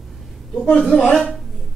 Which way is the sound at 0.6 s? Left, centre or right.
Left.